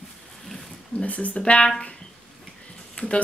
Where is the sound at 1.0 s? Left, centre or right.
Left.